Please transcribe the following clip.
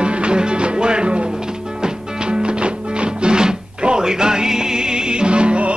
Bueno. Cuidadito.